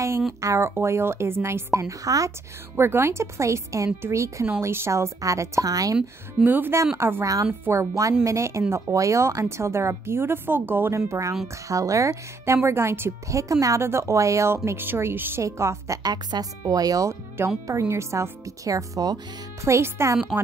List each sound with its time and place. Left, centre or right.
0.4 s a woman's voice: right
2.7 s a woman's voice: right
6.4 s a woman's voice: right
7.9 s speech: right
11.0 s speech: right
12.6 s a woman's voice: right
13.3 s speech: right
13.8 s a woman's voice: right
16.0 s speech: right
17.6 s speech: right
19.6 s speech: right